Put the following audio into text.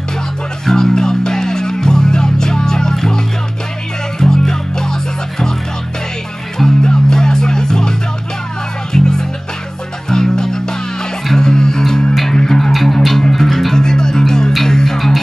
Cop with a fucked up badge, fucked up job, fucked up pay, and a fucked up boss is a fucked up day. Fucked up press, fucked up lies. While leaders in the back with the fucked up eyes. Everybody knows this song.